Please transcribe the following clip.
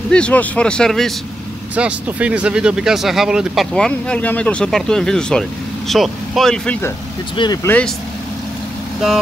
This was for a service, just to finish the video because I have already part one. I'm gonna make also part two and finish the story. So, oil filter, it's been replaced. The